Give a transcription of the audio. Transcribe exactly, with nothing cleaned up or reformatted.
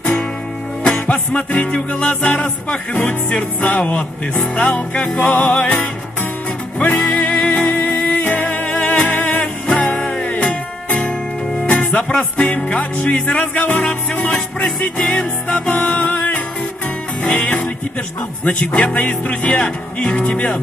Посмотреть в глаза, распахнуть сердца, вот ты стал какой. Приезжай. За простым, как жизнь, разговором всю ночь просидим с тобой. И если тебя ждут, значит, где-то есть друзья, и их тебя.